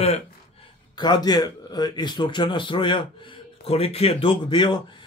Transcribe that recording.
Kad je isključena struja, koliki je dug bio.